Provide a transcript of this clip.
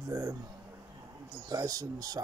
The person.